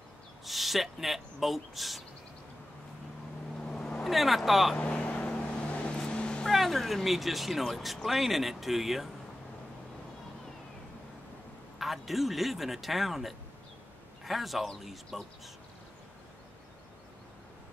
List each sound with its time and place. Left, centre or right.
0.5 s speech: centre
3.5 s vehicle: centre
4.0 s speech: centre
4.7 s speech: left
5.0 s vehicle: left
6.4 s speech: centre
11.8 s speech: centre